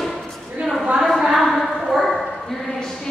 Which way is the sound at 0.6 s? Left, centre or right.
Centre.